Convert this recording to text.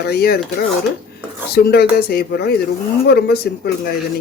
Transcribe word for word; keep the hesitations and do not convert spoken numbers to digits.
நிறைய இருக்கிற ஒரு சுண்டல் தான் செய்ய போகிறோம். இது ரொம்ப ரொம்ப சிம்பிளுங்க. இதை.